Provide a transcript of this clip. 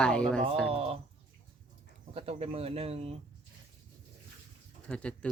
ว่าซั่น มันก็ตกได้มื้อหนึ่ง เธอจะตื่